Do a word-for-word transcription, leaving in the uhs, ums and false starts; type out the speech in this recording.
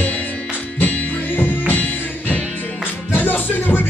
Now y'all singing with me.